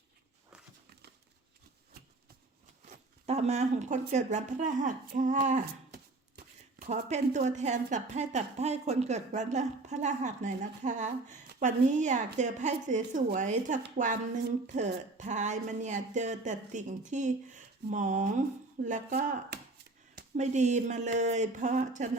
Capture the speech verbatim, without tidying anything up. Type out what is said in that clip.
ต่อมาของคนเกิดวันพฤหัสค่ะ ขอเป็นตัวแทนสับไพ่ตัดไพ่คนเกิดวันพฤหัสหน่อยนะคะ วันนี้อยากเจอไพ่สวยๆสักวันหนึ่งเถอะทายมาเนี่ยเจอแต่สิ่งที่หมองแล้วก็ ไม่ดีมาเลย เพราะฉะนั้น